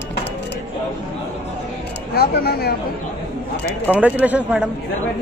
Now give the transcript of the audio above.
यहाँ पे मैम, यहाँ पे। Congratulation madam.